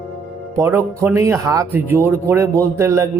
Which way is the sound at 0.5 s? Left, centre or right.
Centre.